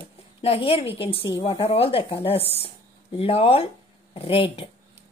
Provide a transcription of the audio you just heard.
Now here we can see what are all the colors. Lal, red.